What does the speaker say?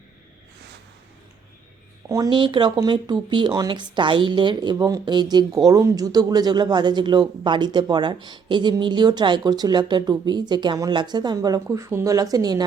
অনেক রকমের টুপি, অনেক স্টাইলের, এবং এই যে গরম জুতোগুলো যেগুলো পাওয়া যায়, যেগুলো বাড়িতে পরার। এই যে মিলিও ট্রাই করছিলো একটা টুপি যে কেমন লাগছে, তো আমি বললাম খুব সুন্দর লাগছে, নিয়ে।